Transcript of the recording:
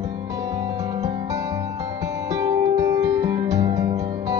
(no speech)